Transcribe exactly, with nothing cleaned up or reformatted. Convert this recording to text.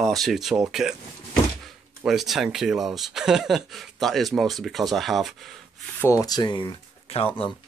R C toolkit. Weighs ten kilos. That is mostly because I have fourteen, count them,